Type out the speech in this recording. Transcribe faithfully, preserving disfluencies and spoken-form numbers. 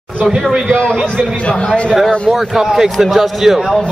So here we go. He's going to be behind There are more cupcakes than just you.